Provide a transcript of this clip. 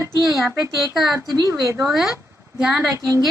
यहाँ पे ते का अर्थ भी वेदों है, ध्यान रखेंगे।